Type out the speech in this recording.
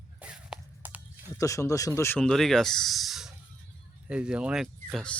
এত সুন্দর সুন্দর সুন্দরী গাছ, এই যে অনেক গাছ।